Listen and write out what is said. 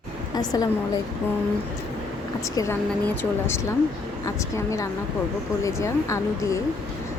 আসসালামু আলাইকুম। আজকে রান্না নিয়ে চলে আসলাম। আজকে আমি রান্না করব কলিজা আলু দিয়ে।